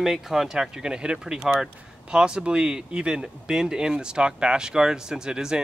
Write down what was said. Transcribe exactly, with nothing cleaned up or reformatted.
Make contact, you're gonna hit it pretty hard, possibly even bend in the stock bash guard since it isn't.